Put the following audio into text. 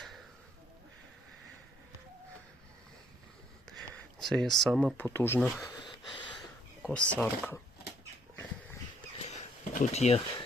Це є сама потужна косарка. Тут є.